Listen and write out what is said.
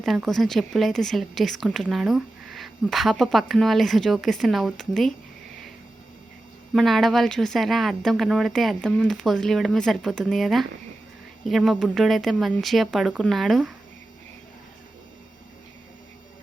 తన కోసం చెప్పులు అయితే సెలెక్ట్ చేసుకుంటున్నాడు. పాప పక్కన వాళ్ళు ఏదో జోకిస్తే నవ్వుతుంది. మన ఆడవాళ్ళు చూసారా, అద్దం కనబడితే అద్దం ముందు ఫోజులు ఇవ్వడమే సరిపోతుంది కదా. ఇక్కడ మా బుడ్డోడైతే మంచిగా పడుకున్నాడు.